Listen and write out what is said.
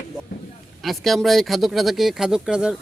আজকে আমরা এই খাদক রাজাকে খাদক রাজার।